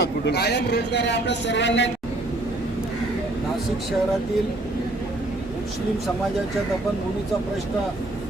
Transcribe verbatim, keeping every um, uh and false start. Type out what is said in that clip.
कायम रोजगार आहे आपल्या सर्वांना. नाशिक शहरातील मुस्लिम समाजाच्या दफनभूमीचा प्रश्न.